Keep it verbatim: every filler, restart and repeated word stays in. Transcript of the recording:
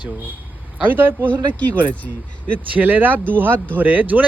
আমি তবে প্রশ্নটা কি করেছি যে ছেলেরা দুহাত ধরে জোরে।